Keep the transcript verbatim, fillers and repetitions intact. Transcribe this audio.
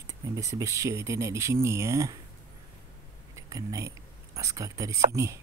Kita main biasa-biasa, kita naik di sini ya. Kita akan naik askar kita di sini.